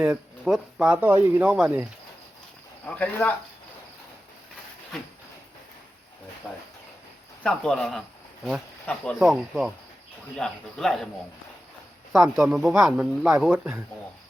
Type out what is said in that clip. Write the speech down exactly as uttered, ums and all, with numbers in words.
ปลดปลาต่ออยู่พี่น้องบ้านนี่ เอาแค่นี้ละ ไปไป สามตัวแล้วนะ ฮะ สามตัว สองสอง คือยากคือไล่จะมอง สามตอนมันบ่ผ่านมันหลายโพด อ๋อ